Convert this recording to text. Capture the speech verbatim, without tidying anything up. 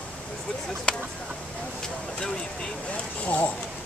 What's this for? Is that what you pee? Oh.